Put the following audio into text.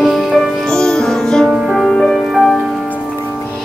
E.